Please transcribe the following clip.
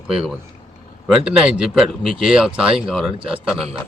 ఉపయోగం ఉంది. వెంటనే ఆయన చెప్పాడు, మీకు ఏ సాయం కావాలని చేస్తానన్నారు.